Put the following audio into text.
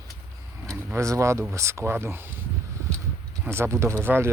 Bez ładu, bez składu. Zabudowywali.